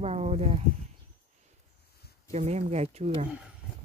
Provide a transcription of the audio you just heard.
Bao ra cho mấy em gà chui vào.